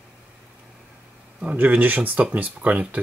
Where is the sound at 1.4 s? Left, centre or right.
Right.